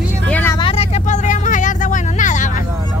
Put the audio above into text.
¿Y en la barra qué podríamos hallar de bueno? Nada, va.